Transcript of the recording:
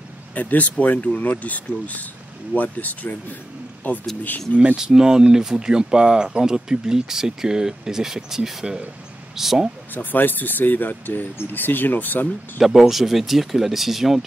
At this point, we will not disclose what the strength of the mission. Maintenant, nous ne voudrions pas rendre public ce que les effectifs sont. Suffice to say that the decision of summit D'abord, je vais dire que la décision.